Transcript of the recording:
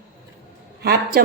Half.